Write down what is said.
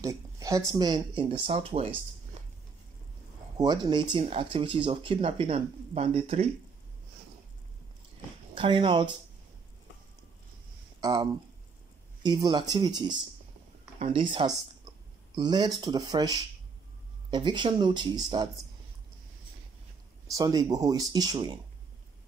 The herdsmen in the southwest coordinating activities of kidnapping and banditry, carrying out evil activities. And this has led to the fresh eviction notice that Sunday Igboho is issuing.